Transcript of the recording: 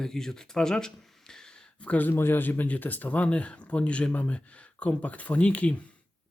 Jakiś odtwarzacz. W każdym razie będzie testowany. Poniżej mamy kompaktfoniki.